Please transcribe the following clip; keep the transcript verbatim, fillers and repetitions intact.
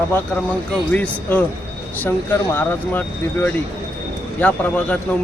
प्रभाग क्रमांक वीस अ, शंकर महाराज मठ, बिबवेवाडी या प्रभागातनं.